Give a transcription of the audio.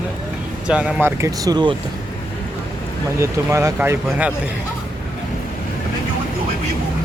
China market सुरू होतं, म्हणजे तुम्हाला काही पण आता.